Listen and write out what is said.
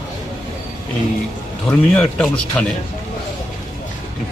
এই ধর্মীয় একটা অনুষ্ঠানে।